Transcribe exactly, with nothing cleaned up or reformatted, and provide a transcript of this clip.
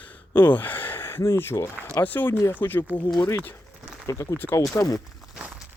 О, ну нічого. А сьогодні я хочу поговорити про таку цікаву тему.